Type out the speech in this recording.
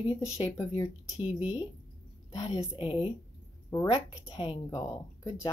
The shape of your TV, that is a rectangle. Good job.